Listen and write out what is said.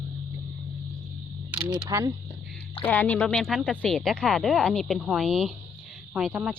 อันนี้พันธุ์ แต่อันนี้บ่แม่นพันธุ์เกษตรเด้อค่ะเด้อ อันนี้เป็นหอย หอยธรรม